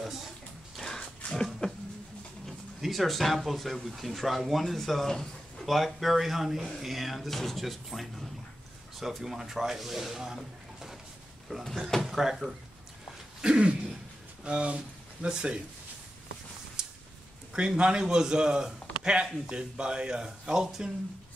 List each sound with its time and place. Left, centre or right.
0.7 s a sound: centre
2.4 s speech: centre
13.4 s throat clearing: centre
14.4 s speech: right
17.5 s a man's voice: centre
20.6 s speech: centre